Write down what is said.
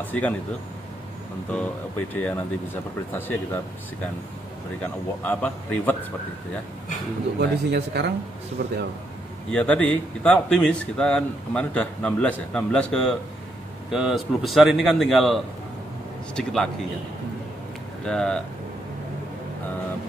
Pastikan itu untuk OPD yang nanti bisa berprestasi ya kita berikan award, apa, reward seperti itu ya. Untuk kondisinya sekarang seperti apa? Ya tadi kita optimis, kita kan kemarin udah 16 ya, 16 ke 10 besar ini kan tinggal sedikit lagi ya. Ada.